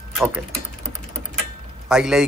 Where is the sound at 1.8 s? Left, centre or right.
Centre.